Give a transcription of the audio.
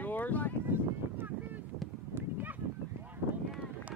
Yours.